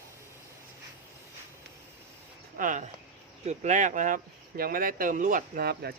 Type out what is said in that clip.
จุดแรกนะครับ ยังไม่ได้เติมลวดนะครับเดี๋ยว